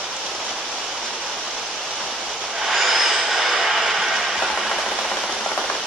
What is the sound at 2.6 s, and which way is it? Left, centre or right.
Vehicle, centre.